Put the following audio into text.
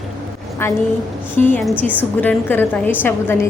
आणि ही आमची सुगरण करत आहे साबुदाणे.